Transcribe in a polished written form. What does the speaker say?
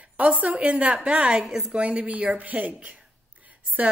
Also in that bag is going to be your pink. So